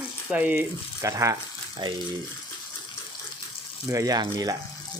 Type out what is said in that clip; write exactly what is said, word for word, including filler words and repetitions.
ใส่กระทะไอ เนื้อย่างนี่แหละ